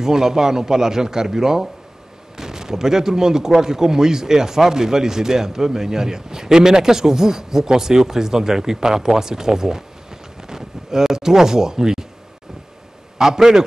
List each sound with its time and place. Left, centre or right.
0.0 s speech: centre
13.2 s speech: centre